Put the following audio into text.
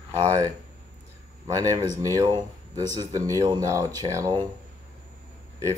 Hi, my name is Neil. This is the Neil Now channel. If